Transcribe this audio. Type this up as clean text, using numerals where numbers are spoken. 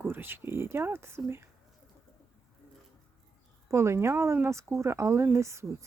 Курочки їдять собі. Полиняли в нас кури, але несуться.